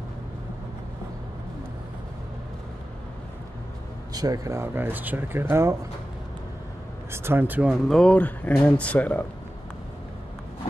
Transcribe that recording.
Check it out, guys. Check it out. It's time to unload and set up.